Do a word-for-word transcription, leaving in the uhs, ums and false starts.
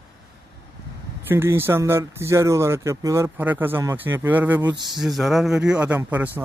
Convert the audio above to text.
Çünkü insanlar ticari olarak yapıyorlar, para kazanmak için yapıyorlar ve bu size zarar veriyor. Adam parasını